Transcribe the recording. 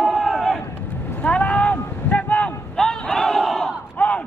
Salam Cebong. On.